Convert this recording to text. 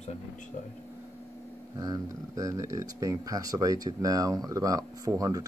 On each side. And then it's being passivated now at about 400